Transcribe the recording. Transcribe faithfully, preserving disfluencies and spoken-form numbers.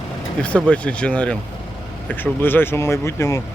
І все буде чинчинарем. Якщо в ближайшому майбутньому.